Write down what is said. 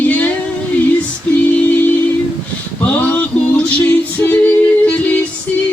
І спів, пахучий цвіт лісів.